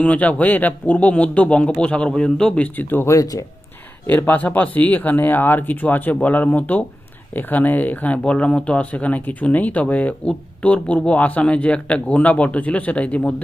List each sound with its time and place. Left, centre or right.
0.0 s speech: centre
2.7 s speech: left
3.1 s speech: left
4.0 s speech: left